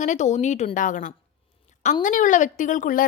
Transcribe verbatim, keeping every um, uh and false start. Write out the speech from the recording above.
അങ്ങനെ തോന്നിയിട്ടുണ്ടാകണം. അങ്ങനെയുള്ള വ്യക്തികൾക്കുള്ള.